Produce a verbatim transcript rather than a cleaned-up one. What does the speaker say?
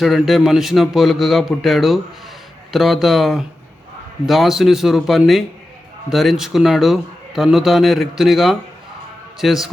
అంటే మనుషుని పోలికగా పుట్టాడు. తర్వాత దాసుని స్వరూపాన్ని ధరించుకున్నాడు. తన్ను తానే రిక్తునిగా చేసుకు.